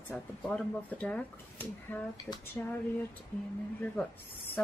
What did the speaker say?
At the bottom of the deck, we have the Chariot in reverse.